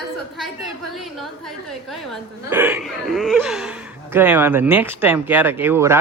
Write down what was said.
થાય તોય ભલે, ન થાય તોય કઈ વાંધો નહીં. કઈ વાંધો, નેક્સ્ટ ટાઈમ ક્યારેક એવું.